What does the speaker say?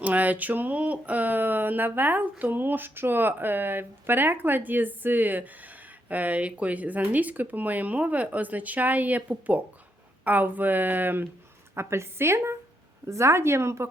Чому Navel? Тому що в перекладі з якоїсь з англійської, по-моєму, мови означає пупок. А в апельсина ззаді я вам